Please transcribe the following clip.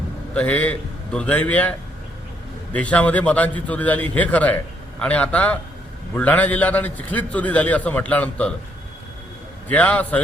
तर हे दुर्दैवी आहे. देशामध्ये मतांची चोरी झाली हे खरं आहे आणि आता बुलढाणा जिल्ह्यात आणि चिखलीत चोरी झाली असं म्हटल्यानंतर ज्या.